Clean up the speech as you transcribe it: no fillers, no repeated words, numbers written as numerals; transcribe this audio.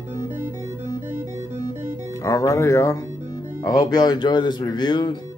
Alrighty, y'all. I hope y'all enjoyed this review.